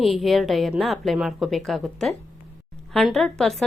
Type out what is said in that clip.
ಈ hair ಡೈಯನ್ನ apply ಮಾಡ್ಕೋಬೇಕಾಗುತ್ತೆ. 100%